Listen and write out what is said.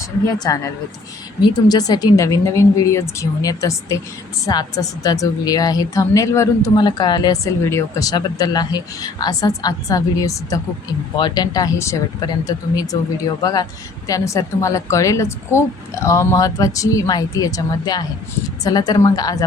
या चॅनलवरती मी तुमच्यासाठी नवीन नवीन व्हिडिओज घेऊन येत असते. तसं आजचा सुद्धा जो व्हिडिओ आहे, थंबनेलवरून तुम्हाला कळाले असेल व्हिडिओ कशाबद्दल आहे. असाच आजचा व्हिडिओसुद्धा खूप इम्पॉर्टंट आहे. शेवटपर्यंत तुम्ही जो व्हिडिओ बघाल त्यानुसार तुम्हाला कळेलच, खूप महत्त्वाची माहिती याच्यामध्ये आहे. चला तर मग आज.